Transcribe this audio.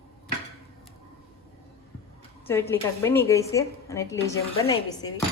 જો એટલી કાંક બની ગઈ છે અને એટલી જેમ બનાવી છે એવી.